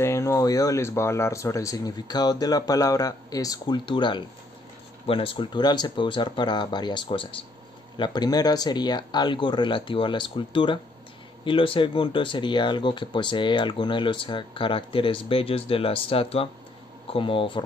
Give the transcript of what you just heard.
Este nuevo video les voy a hablar sobre el significado de la palabra escultural. Bueno, escultural se puede usar para varias cosas. La primera sería algo relativo a la escultura y lo segundo sería algo que posee alguno de los caracteres bellos de la estatua, como